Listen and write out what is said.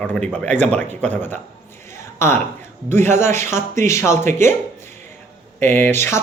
অটোমেটিকভাবে। Example আর কি, কথা কথা। আর 2037 সাল থেকে।